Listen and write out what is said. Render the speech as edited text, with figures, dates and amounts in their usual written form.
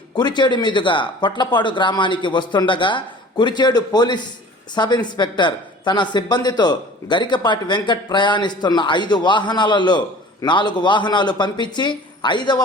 కురిచేడు మీదుగా పొట్లపాడు గ్రామానికి వస్తుండగా కురిచేడు police sub inspector తన సిబ్బందితో గరికపాటి వెంకట్ ప్రయాణిస్తున్న 5 వాహనాలలో 4 వాహనాలు పంపించి 5వ